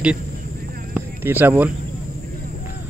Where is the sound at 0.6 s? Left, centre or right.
Right.